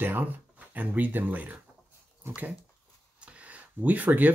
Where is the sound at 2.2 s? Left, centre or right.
Right.